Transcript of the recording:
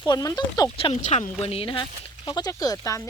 ฝนมันต้องตกฉ่ำๆกว่านี้นะคะเขาก็จะเกิดตาม